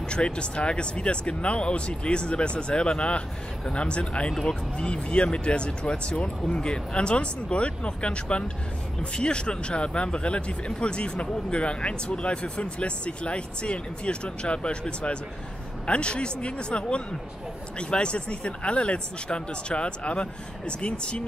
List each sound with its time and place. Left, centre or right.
0.1 s speech: left
4.3 s speech: centre
4.8 s speech: left